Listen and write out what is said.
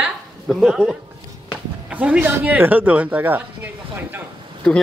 Não. A formiga dá o dinheiro. Eu dou, vem pegar. Bota o dinheiro pra fora então. Tu vinha.